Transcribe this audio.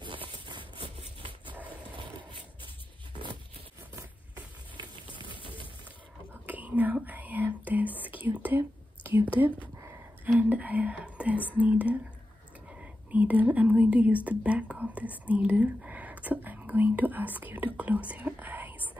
Okay, now I have this Q-tip, and I have this needle. I'm going to use the back of this needle. So I'm going to ask you to close your eyes.